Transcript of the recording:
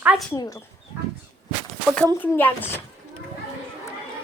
Açmıyorum. Bakalım kim gelmiş.